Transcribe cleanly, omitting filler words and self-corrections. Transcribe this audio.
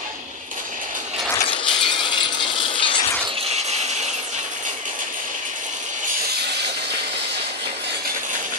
(no speech)